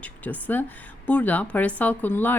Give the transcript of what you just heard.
Açıkçası. Burada parasal konular.